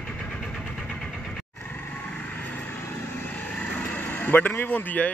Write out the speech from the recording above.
बड्ढन B पौंदी ऐ।